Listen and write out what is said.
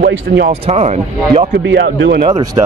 Wasting y'all's time. Y'all could be out doing other stuff.